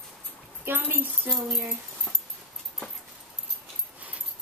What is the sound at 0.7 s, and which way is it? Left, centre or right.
Speech, right.